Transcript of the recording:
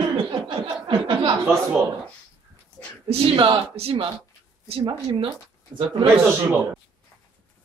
Dwa słowa. Zima, zima. Zima, zimno. Pejzaż zimowy.